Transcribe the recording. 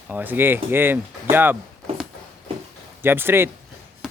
O, sige, game. Jab. Jab straight.